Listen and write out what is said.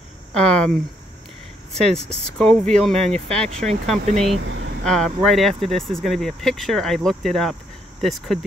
It says Scovill Manufacturing Company. Right after this is going to be a picture. I looked it up. This could be